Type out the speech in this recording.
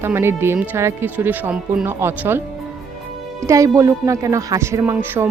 মানে ডিম ছাড়া খিচুড়ি সম্পূর্ণ অচল। এটাই বলুক না কেন, হাঁসের মাংস,